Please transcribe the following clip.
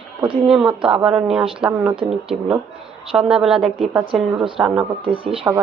প্রতিদিনের মতো আবারও নিয়ে আসলাম নতুন একটি ব্লগ। সন্ধ্যাবেলা দেখতেই পাচ্ছেন নুডলস রান্না করতেছি সবার।